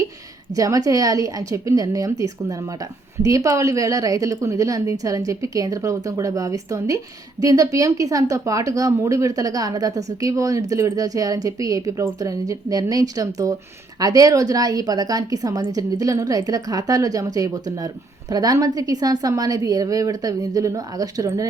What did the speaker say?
జమ చేయాలి అని చెప్పి నిర్ణయం తీసుకుందనమాట. దీపావళి వేళ రైతులకు నిధులు అందించాలని చెప్పి కేంద్ర ప్రభుత్వం కూడా భావిస్తోంది. దీంతో పీఎం కిసాన్తో పాటుగా 3 విడతలుగా అన్నదాత సుఖీభవ నిధులు విడుదల చేయాలని చెప్పి ఏపీ ప్రభుత్వం నిర్ణయించడంతో అదే రోజున ఈ పథకానికి సంబంధించిన నిధులను రైతుల ఖాతాల్లో జమ చేయబోతున్నారు. ప్రధానమంత్రి కిసాన్ సమ్మాన్ నిధి 20 విడత నిధులను ఆగస్టు 2న.